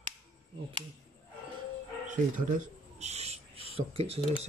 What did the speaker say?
OK，所以它的 socket 是在。